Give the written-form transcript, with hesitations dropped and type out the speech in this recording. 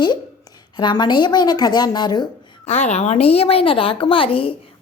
రమణీయమైన కథ అన్నారు. ఆ రమణీయమైన రాకుమారి.